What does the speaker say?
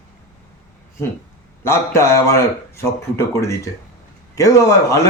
লাভটা আমার সব ফুটো করে দিয়েছে। কেউ আবার ভালো।